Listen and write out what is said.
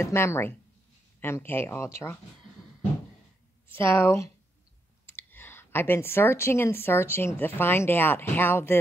Memory, MKUltra. So I've been searching and searching to find out how